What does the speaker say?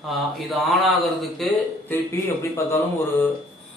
இது ஆன் ஆகிறதுக்கு திருப்பி எப்படி பார்த்தாலும் ஒரு